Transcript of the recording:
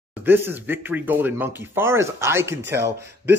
This is Victory Golden Monkey. Far as I can tell, this